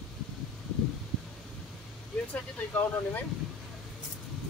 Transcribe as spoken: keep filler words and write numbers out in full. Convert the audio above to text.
Yun sa dito, ikaw no ni ma'am?